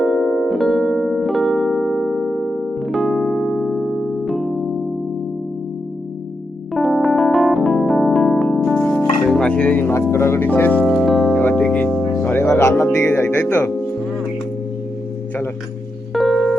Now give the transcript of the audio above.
সেই মাসির এই মাছ কাটাকাটি শেষ, এবার দেখি ঘরে এবার রান্নার দিকে যাই, তাই তো? চলো।